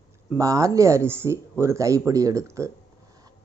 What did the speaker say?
Barley அரிசி ஒரு கைப்பிடி எடுத்து.